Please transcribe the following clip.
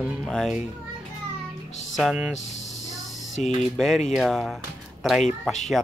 Ay Sansevieria trifasciata.